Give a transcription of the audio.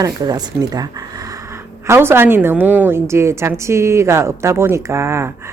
것 같습니다. 하우스 안이 너무 이제 장치가 없다 보니까.